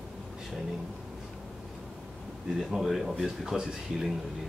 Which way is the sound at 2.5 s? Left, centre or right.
Centre.